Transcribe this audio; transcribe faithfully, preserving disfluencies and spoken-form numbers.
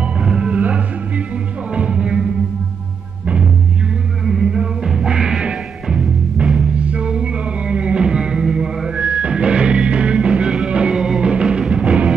Lots of people told him, few of them know. The soul of a woman was created below.